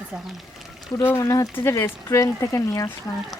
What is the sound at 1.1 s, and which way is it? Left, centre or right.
Speech, left.